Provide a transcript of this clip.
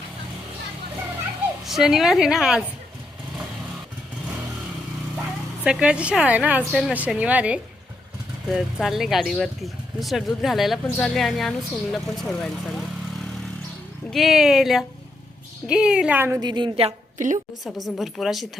शनिवार आहे ना आज, सकाळची शाळा आहे ना आज त्यांना, शनिवार आहे. तर चालले गाडीवरती. मिस्टर दूध घालायला पण चालले आणि अनु सोनूला पण सोडवायला चालले. गेल्या गेल्या अनु दिदीन त्या पिल्लू. दिवसापासून भरपूर अशी.